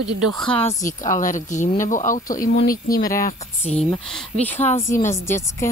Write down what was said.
Dochází k alergiím nebo autoimunitním reakcím, vycházíme z dětského.